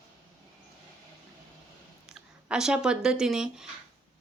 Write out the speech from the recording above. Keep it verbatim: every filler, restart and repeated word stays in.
अशा पद्धतीने.